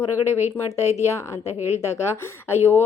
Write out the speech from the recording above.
ಹೊರಗಡೆ ವೆಯ್ಟ್ ಮಾಡ್ತಾ ಇದೀಯಾ ಅಂತ ಹೇಳಿದಾಗ, ಅಯ್ಯೋ.